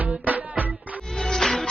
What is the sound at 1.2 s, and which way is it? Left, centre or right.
Music, centre.